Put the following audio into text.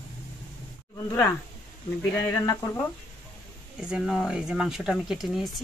বন্ধুরা, আমি বিরিয়ানি রান্না করব, এই জন্য এই যে মাংসটা আমি কেটে নিয়েছি।